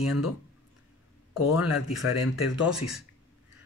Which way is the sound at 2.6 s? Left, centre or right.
Centre.